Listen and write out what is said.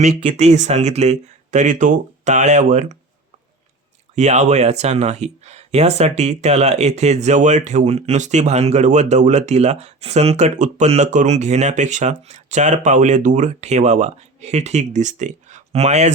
मी कितीही सांगितले तरी तो ताळ्यावर यावयाचा नाही. ह्यासाठी त्याला येथे जवळ ठेवून नुसती भानगड व दौलतीला संकट उत्पन्न करून घेण्यापेक्षा चार पावले दूर ठेवावा, हे ठीक दिसते. माया.